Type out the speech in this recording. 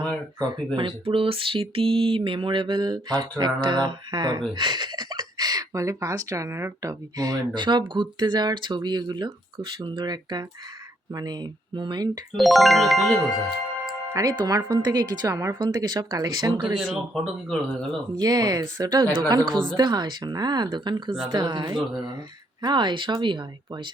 আমার ট্রফি পেয়েছে। মানে পুরো স্মৃতি, মেমোরেবল। ফার্স্ট রানার একটা আপ হ্যাঁ। ট্রফি। বলে first runner up trophy. Memento. সব ঘুরতে যাওয়ার ছবি এগুলো, খুব সুন্দর একটা মানে মোমেন্ট। তুমি ছবিগুলো পেলে কোথায়? আরে তোমার ফোন থেকে কিছু, আমার ফোন থেকে সব কালেকশন ফোন থেকে করেছি। এরকম ফটো কি করে হয়ে গেল? ইয়েস, ওটা দোকান এক রাতের মধ্যে? খুঁজতে হয় সোনা, দোকান খুঁজতে হয়। রাতারাতি কি করে হয়ে গেল? হয়, সবই হয়, পয়সা।